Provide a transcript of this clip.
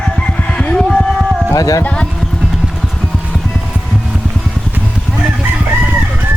Ah, dyan. Daan. May bisita pala sila.